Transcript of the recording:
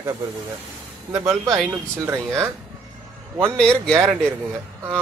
Backup இருக்குங்க. இந்த bulb 500 சில்லறைங்க. 1 year guarantee இருக்குங்க.